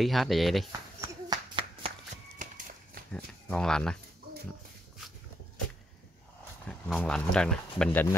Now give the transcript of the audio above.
Hết rồi vậy đi. Ngon lành nè. Ngon lành hết trơn nè, Bình Định.